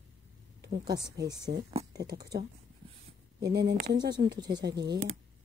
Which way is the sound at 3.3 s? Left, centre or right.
Right.